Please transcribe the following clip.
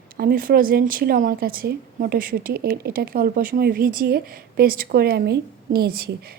আমি ফ্রোজেন ছিল আমার কাছে মটরশুঁটি, এটাকে অল্প সময় ভিজিয়ে পেস্ট করে আমি নিয়েছি।